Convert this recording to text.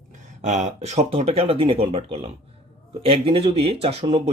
সপ্তাহটাকে আমরা দিনে কনভার্ট করলাম। তো একদিনে যদি 490